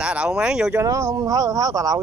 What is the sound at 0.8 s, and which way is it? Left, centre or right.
Speech, right.